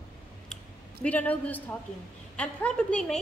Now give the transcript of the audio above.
We don't know who's talking. And probably.